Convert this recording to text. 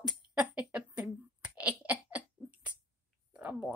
that I have been banned. I'm